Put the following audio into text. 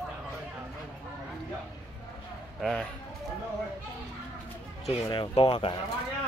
Đây. Chung là đều to cả.